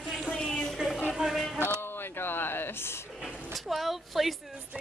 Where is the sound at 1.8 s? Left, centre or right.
Left.